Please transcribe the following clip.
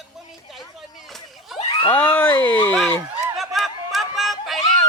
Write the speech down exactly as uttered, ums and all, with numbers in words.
โอ้ย ปั๊บปั๊บปั๊บไปแล้ว